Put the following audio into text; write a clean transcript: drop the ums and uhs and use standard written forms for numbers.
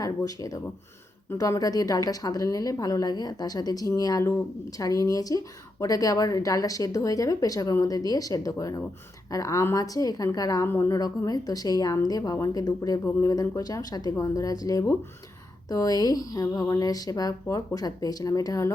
আর বসিয়ে দেবো। টমেটো দিয়ে ডালটা সাঁতলে নিলে ভালো লাগে। আর তার সাথে ঝিঙে আলু ছাড়িয়ে নিয়েছি, ওটাকে আবার ডালটা সেদ্ধ হয়ে যাবে, প্রেশার কুকারের মধ্যে দিয়ে সেদ্ধ করে নেবো। আর আম আছে, এখানকার আম অন্য রকমের, তো সেই আম দিয়ে ভগবানকে দুপুরে ভোগ নিবেদন করেছিলাম, সাথে গন্ধরাজ লেবু। তো এই ভগবানের সেবার পর প্রসাদ পেয়েছিলাম। এটা হলো।